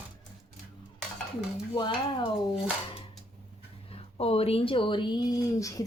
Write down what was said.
Wow, orange orange.